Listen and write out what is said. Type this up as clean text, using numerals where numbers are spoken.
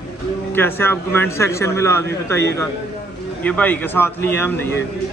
कैसे आप comment section में लाजमी बताइएगा। ये भाई के साथ लिए हमने ये।